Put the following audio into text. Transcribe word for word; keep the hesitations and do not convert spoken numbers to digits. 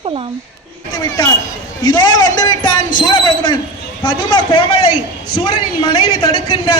போகலாம். விட்டார். இதோ வந்து விட்டான் சூரபதுமன். பதும கோமளை சூரனின் மனைவி தடுக்கின்றார்.